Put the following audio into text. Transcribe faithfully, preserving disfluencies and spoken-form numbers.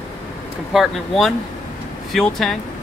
Compartment one, fuel tank.